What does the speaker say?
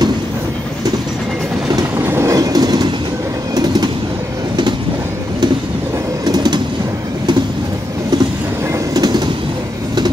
(no speech)